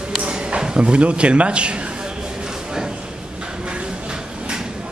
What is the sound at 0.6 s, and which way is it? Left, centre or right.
Speech, right.